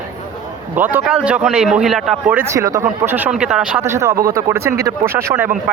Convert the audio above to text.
গতকাল যখন এই মহিলাটা পড়েছিল তখন প্রশাসনকে তারা সাথে সাথে অবগত করেছেন, কিন্তু প্রশাসন এবং